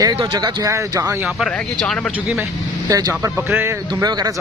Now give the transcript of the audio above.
एक दो जगह जो है जहाँ यहाँ पर रह गई 4 नंबर चुंगी में, जहाँ पर बकरे दुम्बे वगैरह।